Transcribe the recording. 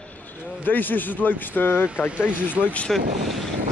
Deze is het leukste. Kijk, deze is het leukste.